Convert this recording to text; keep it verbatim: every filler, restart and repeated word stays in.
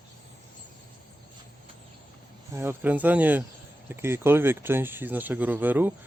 Odkręcanie jakiejkolwiek części z naszego roweru.